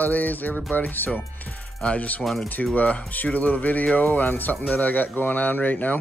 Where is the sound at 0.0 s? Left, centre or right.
Left.